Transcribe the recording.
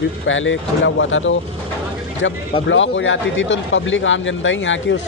पहले खुला हुआ था तो जब ब्लॉक हो जाती थी तो पब्लिक, आम जनता ही यहाँ की उस।